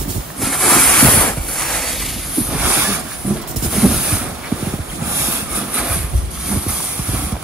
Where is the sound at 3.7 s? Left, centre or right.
Centre.